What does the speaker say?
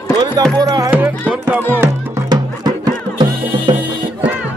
Gori d'abord, haye, gori d'abord.